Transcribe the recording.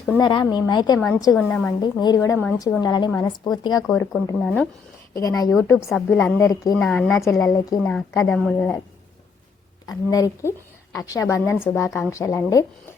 ఉన్నారా? మేమైతే మంచిగా ఉన్నామండి. మీరు కూడా మంచిగా ఉండాలని మనస్ఫూర్తిగా కోరుకుంటున్నాను. ఇక నా యూట్యూబ్ సభ్యులందరికీ, నా అన్న చెల్లెళ్ళకి, నా అక్కదమ్ముల అందరికీ రక్షాబంధన్ శుభాకాంక్షలు అండి.